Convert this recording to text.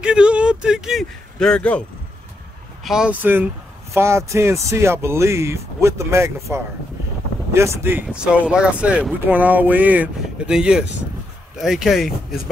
Get it up, Tiki. There it go. Holosun 510C, I believe, with the magnifier. Yes, indeed. So, like I said, we're going all the way in. And then, yes, the AK is